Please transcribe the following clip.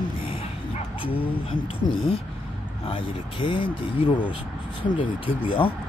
네, 입주 한 통이 이렇게 이제 1호로 선정이 되고요.